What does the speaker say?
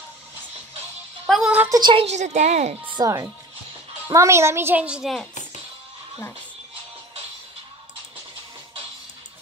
But we'll have to change the dance, so. Mommy, let me change the dance. Nice.